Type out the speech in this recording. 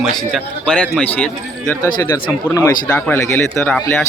म्हशींच्या बऱ्याच म्हशी आहेत. जर तसे जर संपूर्ण म्हशी दाखवायला गेले तर आपल्या.